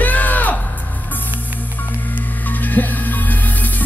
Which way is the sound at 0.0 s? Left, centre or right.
Left.